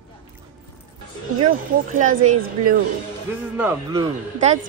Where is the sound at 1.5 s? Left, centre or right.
Right.